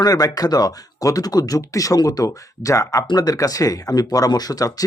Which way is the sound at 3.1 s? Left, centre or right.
Left.